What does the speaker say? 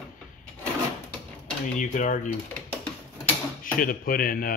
I mean, you could argue should have put in